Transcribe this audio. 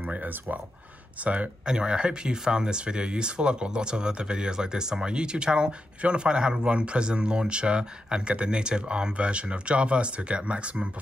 Rate as well. So anyway, I hope you found this video useful. I've got lots of other videos like this on my YouTube channel. If you want to find out how to run Prism Launcher and get the native ARM version of Java to get maximum